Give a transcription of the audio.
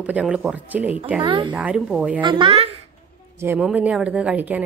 അപ്പോൾ ഞങ്ങൾ കുറച്ച് ലേറ്റായി, എല്ലാവരും പോയായിരുന്നു. ജയമോൻ പിന്നെ അവിടുന്ന് കഴിക്കാൻ.